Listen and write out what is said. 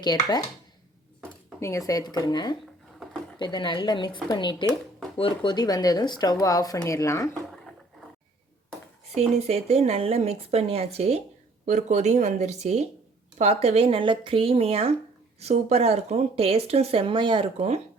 ஏற்ப நீங்கள் சேர்த்துக்கிறங்க. இப்போ இதை நல்லா மிக்ஸ் பண்ணிவிட்டு ஒரு கொதி வந்ததும் ஸ்டவ்வை ஆஃப் பண்ணிடலாம். சீனி சேர்த்து நல்லா மிக்ஸ் பண்ணியாச்சு. ஒரு கொதியும் வந்துருச்சு. பார்க்கவே நல்லா க்ரீமியாக சூப்பராக இருக்கும். டேஸ்ட்டும் செம்மையாக இருக்கும்.